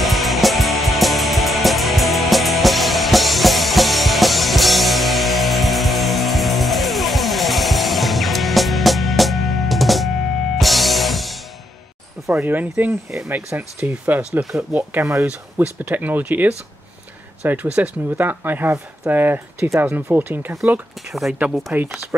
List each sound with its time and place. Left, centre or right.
0.0 s music: centre
12.3 s speech: right
12.5 s speech: right
18.1 s speech: right
21.1 s speech: centre
21.7 s speech: right